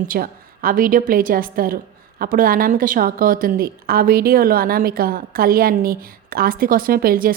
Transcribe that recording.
ఆ video play చేస్తారు. అప్పుడు అనామిక షాక్ అవుతుంది. ఆ వీడియోలో అనామిక కళ్యాణ్ని ఆస్తి కోసమే పెళ్లి.